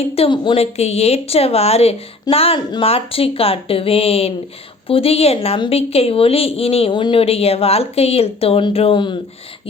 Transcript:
அனைத்தும் உனக்கு ஏற்றவாறு நான் மாற்றி காட்டுவேன். புதிய நம்பிக்கை ஒளி இனி உன்னுடைய வாழ்க்கையில் தோன்றும்.